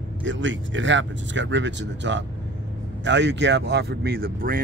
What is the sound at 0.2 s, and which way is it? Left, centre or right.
Speech, right.